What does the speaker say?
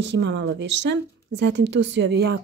Njih ima malo više. Zatim tu su i ovi jako